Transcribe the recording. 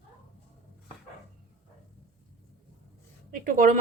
একটু গরম।